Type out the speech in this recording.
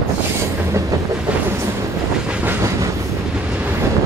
(no speech)